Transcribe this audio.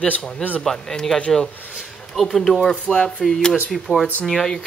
This one, this is a button, and you got your open door flap for your USB ports, and you got your